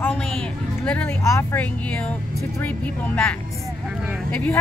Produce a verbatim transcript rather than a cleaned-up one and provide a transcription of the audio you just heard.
Only literally offering you to three people max. If you